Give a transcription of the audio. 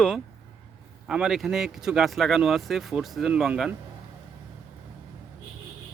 আমার এখানে কিছু গাছ লাগানো আছে four season longan.